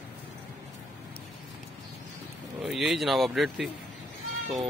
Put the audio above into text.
तो यही जनाब अपडेट थी। तो।